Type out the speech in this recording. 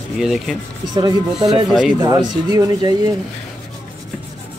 ये देखें, इस तरह की बोतल है जिसकी धार सीधी होनी चाहिए।